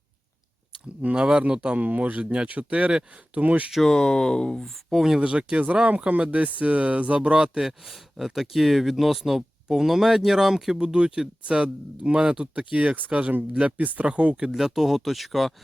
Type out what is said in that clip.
Наверно, там може дня 4, тому що в повні лежаки з рамками десь забрати такі відносно повномедні рамки будуть. Це у мене тут такі, як скажемо, для підстраховки для того точка.